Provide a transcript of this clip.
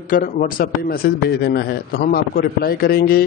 कर व्हाट्सएप पे मैसेज भेज देना है, तो हम आपको रिप्लाई करेंगे।